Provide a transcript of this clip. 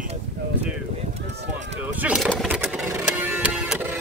2, 1, go shoot!